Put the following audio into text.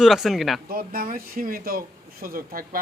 রাখছেন কিনা? দরদামের সীমিত সুযোগ থাকবে।